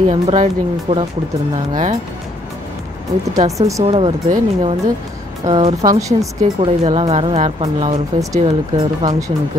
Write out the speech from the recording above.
Embroidering கூட கொடுத்துருந்தாங்க. With டசல்ஸோடு வருது. நீங்கள் வந்து ஒரு ஃபங்க்ஷன்ஸ்க்கே கூட இதெல்லாம் வேறு வேர் பண்ணலாம். ஒரு ஃபெஸ்டிவலுக்கு, ஒரு ஃபங்க்ஷனுக்கு.